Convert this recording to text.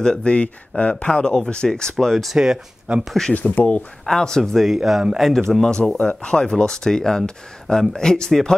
That the powder obviously explodes here and pushes the ball out of the end of the muzzle at high velocity and hits the opponent.